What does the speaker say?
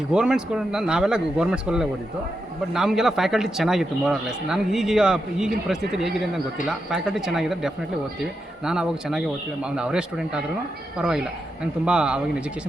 Government ಸ್ಕೂಲ್ನ ನಾವೆಲ್ಲ government ಸ್ಕೂಲಲ್ಲೇ ಓದಿದ್ದು. ಬಟ್ ನಮಗೆಲ್ಲ ಫ್ಯಾಕಲ್ಟಿ ಚೆನ್ನಾಗಿತ್ತು more or less. ನನಗೆ ಈಗಿನ ಪರಿಸ್ಥಿತಿ ಹೇಗಿದೆ ಅಂತ ನಂಗೆ ಗೊತ್ತಿಲ್ಲ. ಫ್ಯಾಕಲ್ಟಿ ಚೆನ್ನಾಗಿದ್ದರೆ ಡೆಫಿನೆಟ್ಲಿ ಓದ್ತೀವಿ. ನಾನು ಅವಾಗ ಚೆನ್ನಾಗೇ ಓದ್ತಿದ್ದೆ. ಒಂದು ಅವರೇ ಸ್ಟೂಡೆಂಟ್ ಆದ್ರೂ ಪರವಾಗಿಲ್ಲ, ನಂಗೆ ತುಂಬ ಆವಾಗಿನ ಎಜುಕೇಷನ್.